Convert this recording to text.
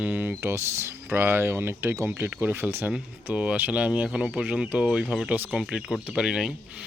Toss প্রায় অনেকটাই complete করে ফেলছেন। তো আসলে আমি এখনও পর্যন্ত ওইভাবে টস কমপ্লিট করতে পারি নাই।